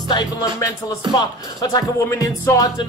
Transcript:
Stable and mental as fuck. I take a woman inside to